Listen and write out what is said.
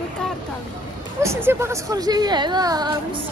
كارطه. واش انت باغا تخرجي لي على؟